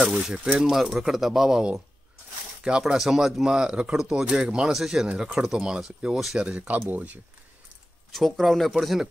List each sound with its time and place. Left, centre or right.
0.1 s speech: centre
2.8 s speech: centre
6.4 s speech: centre
6.7 s speech: right
8.1 s speech: centre